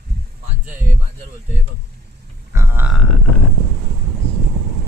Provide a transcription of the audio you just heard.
मांजर आहे, मांजर बोलतोय बघ. हा.